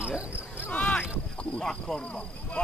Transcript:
Kurwa.